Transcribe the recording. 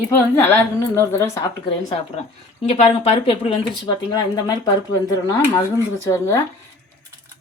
இப்போ வந்து நல்லா இருக்குன்னு இன்னொரு தடவை சாப்பிட்டுக்கிறேன்னு சாப்பிட்றேன். இங்கே பாருங்கள், பருப்பு எப்படி வந்துருச்சு பார்த்தீங்களா? இந்த மாதிரி பருப்பு வந்துடணும். மகிழ்ந்துருச்சு பாருங்க.